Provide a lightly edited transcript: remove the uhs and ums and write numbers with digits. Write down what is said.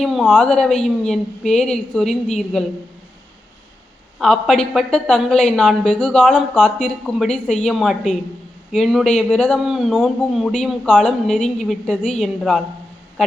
ஆதரவையும் என் பேரில் சொரிந்தீர்கள். அப்படிப்பட்ட தங்களை நான் வெகுகாலம் காத்திருக்கும்படி செய்யமாட்டேன். என்னுடைய விரதமும் நோன்பும் முடியும் காலம் நெருங்கிவிட்டது என்றாள்.